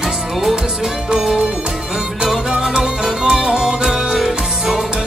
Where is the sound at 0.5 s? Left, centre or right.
Centre.